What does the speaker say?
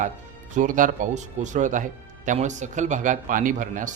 जोरदार पाऊस कोसळत आहे. त्यामुळे सखल भागात पाणी भरण्यास.